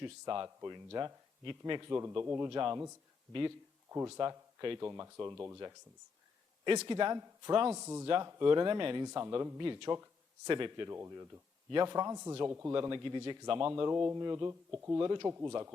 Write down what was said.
Saat boyunca gitmek zorunda olacağınız bir kursa kayıt olmak zorunda olacaksınız. Eskiden Fransızca öğrenemeyen insanların birçok sebepleri oluyordu. Ya Fransızca okullarına gidecek zamanları olmuyordu, okulları çok uzak.